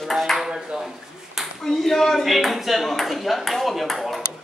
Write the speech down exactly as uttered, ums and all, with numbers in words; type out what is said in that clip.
Ryan, over going. Eighteen seven. यार क्या हो गया बॉल को?